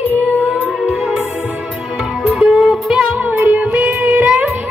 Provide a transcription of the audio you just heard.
दो प्यार में।